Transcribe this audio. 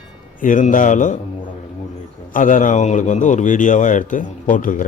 இருந்தாலும் அதை நான் உங்களுக்கு வந்து ஒரு வீடியோவாக எடுத்து போட்டிருக்கிறேன்.